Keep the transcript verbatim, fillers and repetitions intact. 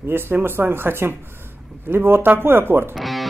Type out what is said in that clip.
Если мы с вами хотим либо вот такой аккорд,